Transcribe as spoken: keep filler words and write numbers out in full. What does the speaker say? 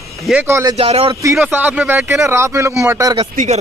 ये कॉलेज जा रहे हैं और तीनों साथ में बैठ के ना रात में लोग मटर गश्ती कर।